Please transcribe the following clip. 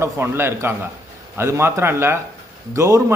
வோடஃபோனில் இருக்காங்க. அது மாத்திரம் இல்லை, கவர்மெண்ட்.